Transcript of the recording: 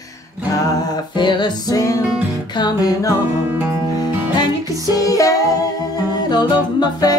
I feel a sin coming on, and you can see it all over my face.